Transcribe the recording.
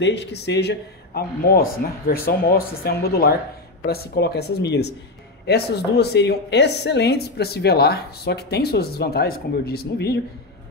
Desde que seja a MOS, né? Versão MOS, sistema modular, para se colocar essas miras. Essas duas seriam excelentes para se velar, só que tem suas desvantagens, como eu disse no vídeo.